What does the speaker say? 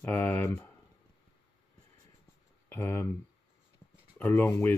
Along with